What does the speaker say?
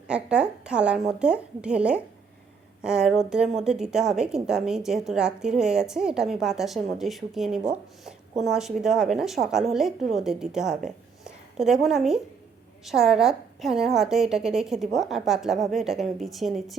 একটা থালার মধ্যে ঢেলে রোদ্রের মধ্যে দিতে হবে, কিন্তু আমি যেহেতু রাত্রির হয়ে গেছে এটা আমি বাতাসের মধ্যে শুকিয়ে নিব, কোনো অসুবিধা হবে না। সকাল হলে একটু রোদে দিতে হবে। তো দেখুন আমি সারা রাত ফ্যানের হাতে এটাকে রেখে দিব আর পাতলাভাবে এটাকে আমি বিছিয়ে নিচ্ছি।